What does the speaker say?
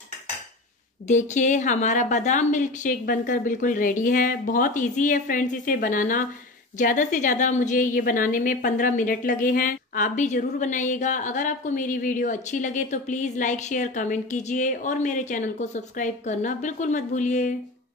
देखिए हमारा बादाम मिल्क शेक बनकर बिल्कुल रेडी है। बहुत इजी है फ्रेंड्स इसे बनाना। ज़्यादा से ज़्यादा मुझे ये बनाने में 15 मिनट लगे हैं। आप भी ज़रूर बनाइएगा। अगर आपको मेरी वीडियो अच्छी लगे तो please like share comment कीजिए और मेरे चैनल को सब्सक्राइब करना बिल्कुल मत भूलिए।